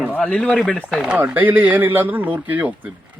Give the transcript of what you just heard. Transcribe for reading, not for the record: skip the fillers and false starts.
ಅಲ್ಲಿ ಇಳುವರಿ ಬೆಳೆಸ್ತಾ ಇದ್ದೀವಿ. ಡೈಲಿ ಏನಿಲ್ಲ ಅಂದ್ರೂ 100 ಕೆಜಿ ಹೋಗ್ತೀನಿ.